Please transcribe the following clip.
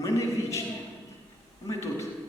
Ми не вічні. Ми тут.